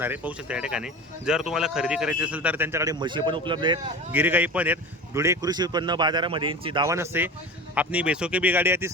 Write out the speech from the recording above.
अरे, पाहू शकता या ठिकाणी. जर तुम्हाला खरेदी करायची असेल तर त्यांच्याकडे म्हशी पण उपलब्ध आहेत, गिरगाई पण आहेत. धुळे कृषी उत्पन्न बाजारामध्ये यांची दावण असते. आपली भैंसों की भी गाडी आती.